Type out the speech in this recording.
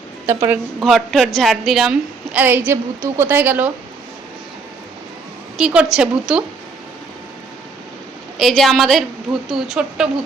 তারপরে ঘর ঠর ঝাড় দিলাম। আর এই যে ভুতু কোথায় গেল, কি করছে ভুতু? এই যে আমাদের ভুতু, ছোট্ট ভুতু।